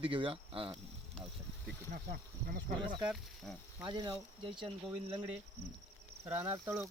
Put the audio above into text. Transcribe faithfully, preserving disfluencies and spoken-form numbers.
घेऊया. हां, नाव सांग तिकडे. नमस्कार. हां. माझे नाव जयचंद गोविंद लंगडे, हं. राहणार तळोक.